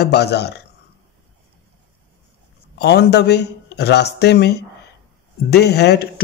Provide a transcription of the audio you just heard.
बाजार। On the way, रास्ते में, they had to